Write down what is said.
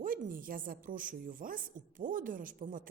Сьогодні я запрошую вас у подорож по